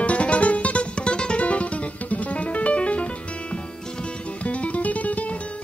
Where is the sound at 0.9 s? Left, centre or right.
Left.